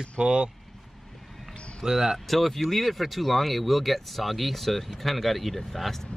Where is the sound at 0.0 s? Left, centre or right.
Right.